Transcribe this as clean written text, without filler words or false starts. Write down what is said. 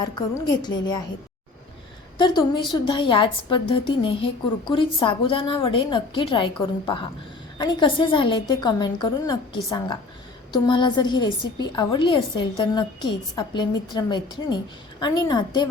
करून घेतलेले आहेत. तर तुम्हीसुद्धा याच पद्धतीने हे कुरकुरीत साबुदाणा वडे नक्की ट्राय करून पहा आणि कसे झाले ते कमेंट करून नक्की सांगा. तुम्हाला जर ही रेसिपी आवडली असेल तर नक्कीच आपले मित्रमैत्रिणी आणि नातेवाईक.